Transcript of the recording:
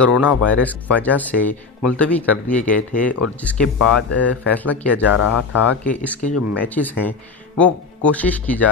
Corona virus की वजह से मुलतवी कर दिए गए थे और जिसके बाद फ़ैसला किया जा रहा था कि इसके जो मैचेस हैं वो कोशिश की जा।